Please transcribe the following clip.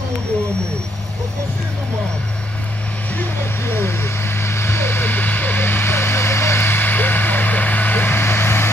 Оборудований, под машину мам. Фирма делает. Все, там, все, капитальный ремонт.